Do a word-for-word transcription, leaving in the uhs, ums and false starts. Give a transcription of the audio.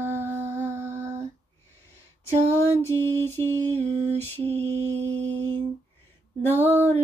천지 지으신 너를.